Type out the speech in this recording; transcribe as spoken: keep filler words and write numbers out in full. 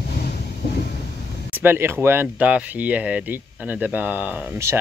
بالنسبة للاخوان ال DAF هي هذه، أنا دابا مشى.